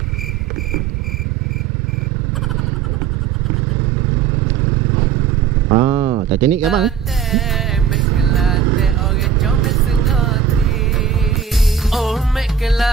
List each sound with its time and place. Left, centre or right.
5.7 s vehicle: centre
6.4 s music: centre